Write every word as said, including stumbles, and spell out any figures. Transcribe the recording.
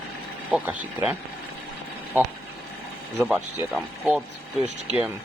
Pokaż ikrę. O, zobaczcie, tam pod pyszczkiem.